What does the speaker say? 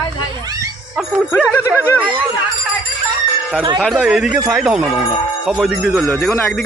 Side দাও, side দাও, এইদিকে সাইড হও না তোমরা, সব ওই দিক দিয়ে চলে যাও, যে কোনো একদিক।